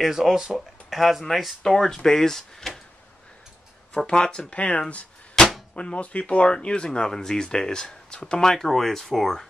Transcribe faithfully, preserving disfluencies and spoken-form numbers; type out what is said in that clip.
Is also has nice storage bays for pots and pans when most people aren't using ovens these days. That's what the microwave's for.